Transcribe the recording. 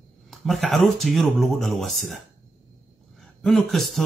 Marka carruurta Yurub lagu dhalo waa sida cunug kasta.